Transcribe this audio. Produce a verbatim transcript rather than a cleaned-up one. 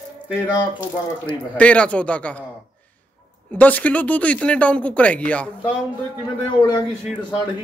तेरह चौदह का करीब है। तेरह चौदह का। हाँ। दस किलो दूध इतने डाउन कुक रह गया। डाउन तो किवें दे ओलियां की सीड साड़ ही।